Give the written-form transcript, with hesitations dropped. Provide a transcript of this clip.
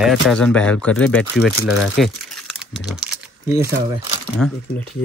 Torsion भाई help कर रहे हैं, बैटरी वैटरी लगा के। देखो। ये ऐसा होगा। हाँ? एक मिनट।